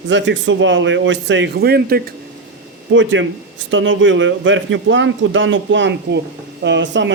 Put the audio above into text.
Зафіксували ось цей гвинтик. Потім встановили верхню планку. Дану планку саме.